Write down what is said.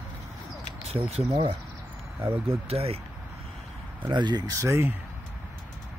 Till tomorrow. Have a good day. And as you can see,